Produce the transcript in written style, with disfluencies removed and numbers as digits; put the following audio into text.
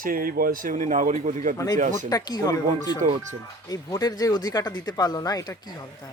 এই বয়সে উনি নাগরিক অধিকার দিতে আসেন, মানে এই ভোটটা কি হবে উনি বঞ্চিত ভবিষ্যতে? হচ্ছেন। এই ভোটের যে অধিকারটা দিতে পারলো না, এটা কি হবে তাহলে?